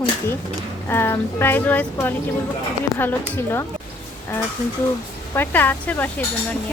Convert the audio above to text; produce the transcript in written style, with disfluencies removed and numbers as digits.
খুন্তি। Price wise quality বলবো খুবই ভালো ছিল, কিন্তু কয়েকটা আছে বাসায়, জন্য নিয়ে।